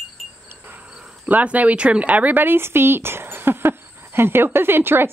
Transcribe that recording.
Last night we trimmed everybody's feet, and it was interesting.